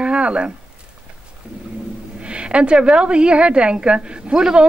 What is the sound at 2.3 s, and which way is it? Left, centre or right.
A man's voice, right.